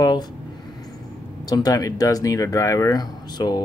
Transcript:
Sometimes it does need a driver, so